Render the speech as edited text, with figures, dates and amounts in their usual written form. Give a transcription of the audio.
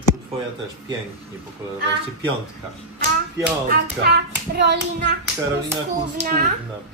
Twoja też pięknie pokolorowaliście. Piątka. Piątka. A Karolina Karolina Kuskówna. Kuskówna.